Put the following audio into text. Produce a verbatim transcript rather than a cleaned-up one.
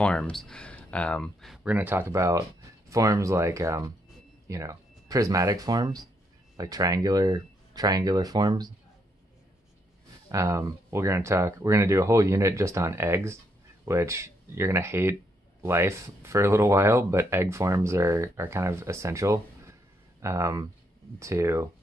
Forms. Um, we're gonna talk about forms like, um, you know, prismatic forms, like triangular, triangular forms. Um, we're gonna talk, we're gonna do a whole unit just on eggs, which you're gonna hate life for a little while, but egg forms are, are kind of essential, um, to